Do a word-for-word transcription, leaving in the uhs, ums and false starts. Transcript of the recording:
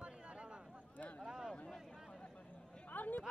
और।